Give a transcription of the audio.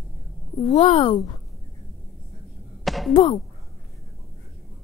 Whoa. Whoa.